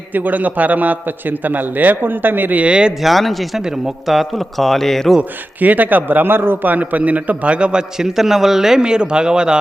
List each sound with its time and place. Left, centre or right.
0.1 s a man's voice: right
3.0 s a man's voice: centre
3.6 s a man's voice: centre
5.5 s a man's voice: right